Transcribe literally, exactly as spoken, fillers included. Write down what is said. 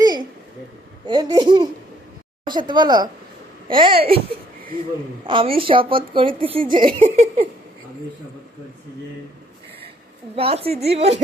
Ready? আমার সাথে বলো। এই, কি বলবো? আমি শপথ করিতেছি যে আমি শপথ করছি যে বাঁচি জীবনে।